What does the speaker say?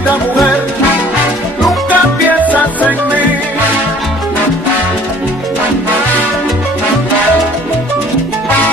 Mujer, nunca piensas en mí.